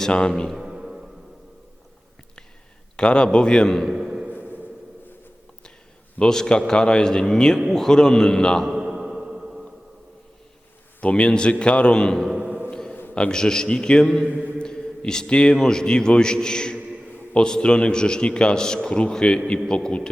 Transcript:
Sami. Kara bowiem, boska kara jest nieuchronna. Pomiędzy karą a grzesznikiem istnieje możliwość od strony grzesznika skruchy i pokuty.